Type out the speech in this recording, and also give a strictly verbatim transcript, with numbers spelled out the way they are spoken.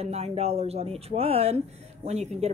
Nine dollars on each one when you can get a